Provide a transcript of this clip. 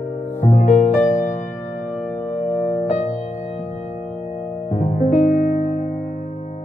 (no speech)